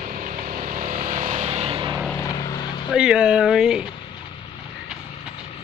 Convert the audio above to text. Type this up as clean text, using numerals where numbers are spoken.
Ay, ay.